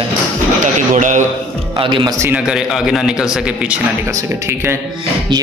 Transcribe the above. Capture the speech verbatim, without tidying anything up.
ताकि घोड़ा आगे मस्ती ना करे, आगे ना निकल सके, पीछे ना निकल सके, ठीक है। ये।